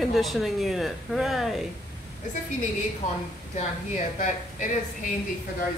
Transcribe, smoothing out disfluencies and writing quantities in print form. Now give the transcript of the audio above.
Conditioning unit, hooray! As if you need aircon down here, but it is handy for those.